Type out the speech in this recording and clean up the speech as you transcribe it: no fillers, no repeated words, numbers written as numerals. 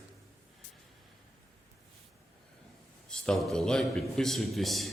Ставте лайк, підписуйтесь.